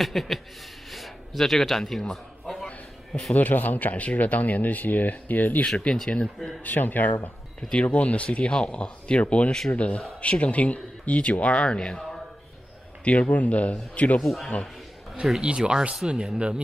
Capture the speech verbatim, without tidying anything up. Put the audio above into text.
在这个展厅嘛。福特车行展示着当年这些些历史变迁的相片吧。这迪尔伯恩的 City Hall 啊，迪尔伯恩市的市政厅，一九二二年，迪尔伯恩的俱乐部啊，这是一九二四年的。